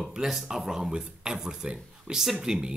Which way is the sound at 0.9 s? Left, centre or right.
Right.